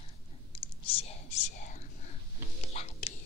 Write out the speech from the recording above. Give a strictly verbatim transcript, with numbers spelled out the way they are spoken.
谢谢蜡笔。